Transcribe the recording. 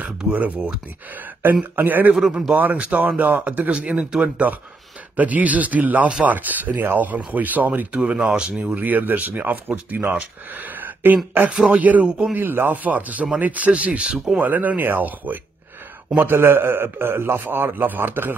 Gebore word nie. En aan die einde van Openbaring staan daar, ek dink is in 21, dat Jesus die lafaards in die hel gaan gooi saam met die towenaars en die hoereerders en die afgodsdienaars. En ek vra, Here, hoekom die lafaards? Is nou maar net sissies. Hoekom hulle nou in die hel gooi? Omdat hulle 'n lafhartige